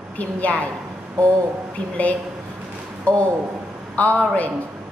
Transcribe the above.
พิมพ์ใหญ่ O พิมพ์เล็ก O orange.